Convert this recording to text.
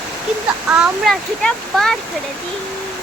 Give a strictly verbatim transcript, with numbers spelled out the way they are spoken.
কিন্তু আমরা সেটা বার করে দিই।